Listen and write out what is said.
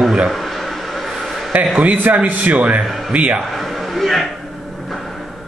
Ecco, inizia la missione. Via.